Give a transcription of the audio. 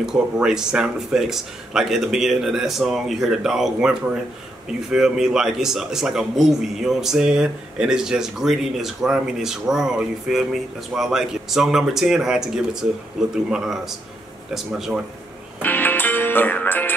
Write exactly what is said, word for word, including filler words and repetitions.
Incorporate sound effects. Like at the beginning of that song, you hear the dog whimpering. You feel me? Like it's a, it's like a movie, you know what I'm saying? And it's just gritty and it's grimy and it's raw, you feel me? That's why I like it. Song number ten, I had to give it to Look Through My Eyes. That's my joint. Uh.